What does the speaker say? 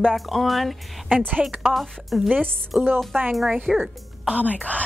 Back on and take off this little thing right here. Oh my God.